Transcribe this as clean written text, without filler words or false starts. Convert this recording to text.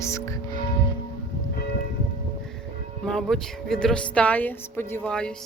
Мабуть, відростає, сподіваюсь.